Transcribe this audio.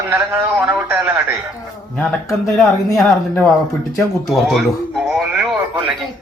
ഇന്നലെ നിങ്ങള് ഓനെ വിട്ടതല്ല അങ്ങോട്ട്. ഞാൻ എനക്കെന്തെങ്കിലും അറിയുന്ന ഞാൻ അറിഞ്ഞിട്ട് പിടിച്ചാൻ കുത്തു പുറത്തുള്ളൂ. ഒരു കുഴപ്പമില്ല.